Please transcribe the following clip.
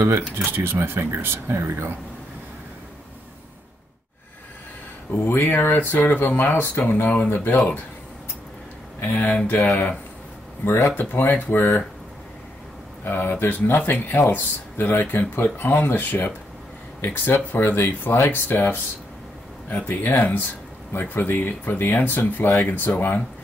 Of it, just use my fingers. There we go. We are at sort of a milestone now in the build, and we're at the point where there's nothing else that I can put on the ship except for the flagstaffs at the ends, like for the ensign flag and so on.